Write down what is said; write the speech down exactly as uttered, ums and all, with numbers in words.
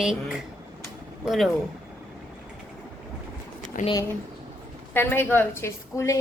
બોલો. અને તન્મય ગયો છે સ્કૂલે.